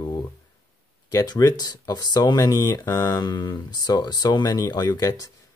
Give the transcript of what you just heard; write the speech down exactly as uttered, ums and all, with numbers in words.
Get rid of so many, um, so, so many, or you get